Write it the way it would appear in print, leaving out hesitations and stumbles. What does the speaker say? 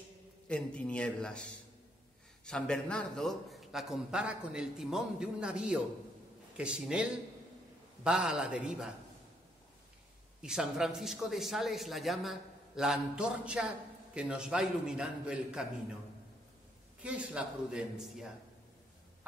En tinieblas. San Bernardo la compara con el timón de un navío que sin él va a la deriva. Y San Francisco de Sales la llama la antorcha que nos va iluminando el camino. ¿Qué es la prudencia?